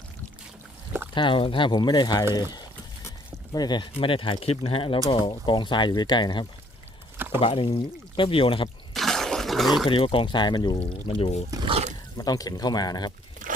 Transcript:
ถ้าผมไม่ได้ถ่ายคลิปนะฮะแล้วก็กองทรายอยู่ใกล้ๆนะครับ กระบะหนึ่งแป๊บเดียวนะครับ อันนี้พอดีว่ากองทรายมันอยู่ มันต้องเข็นเข้ามานะครับ